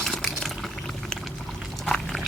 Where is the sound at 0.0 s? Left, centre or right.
Centre.